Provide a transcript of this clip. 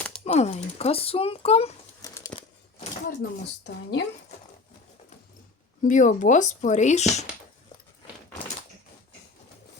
Маленька сумка. В гарному стані. Біобос, Париж.